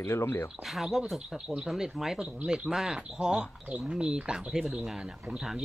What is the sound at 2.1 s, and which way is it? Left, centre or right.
Speech, right.